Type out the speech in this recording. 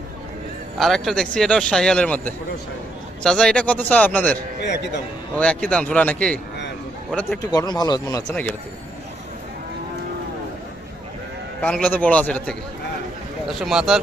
আর একটা দেখছি, এটাও শাহিওয়ালের মধ্যে। চাচা, এটা কত চা আপনাদের? ওই একই দাম। ও একই দাম জোড়া নাকি? ওটা তো একটু গঠন ভালো মনে হচ্ছে নাকি এটা থেকে? কানগুলো তো বড় আছে এটা থেকে। দর্শক, মাথার।